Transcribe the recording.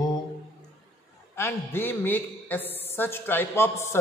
And they make a such type of